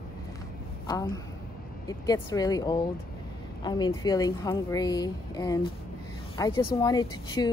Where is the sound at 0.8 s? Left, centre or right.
Centre.